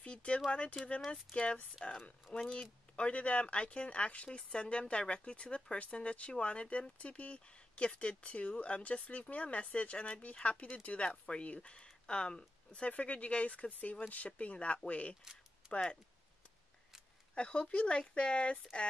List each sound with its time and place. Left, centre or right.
0.0 s a sound: left
0.5 s speech: left
1.8 s speech: left
12.9 s speech: left
17.4 s speech: left